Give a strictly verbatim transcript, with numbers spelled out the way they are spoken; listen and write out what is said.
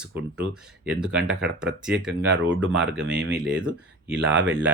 చేసుకుంటూ, ఎందుకంటే అక్కడ ప్రత్యేకంగా రోడ్డు మార్గం ఏమీ లేదు, ఇలా వెళ్ళాలి.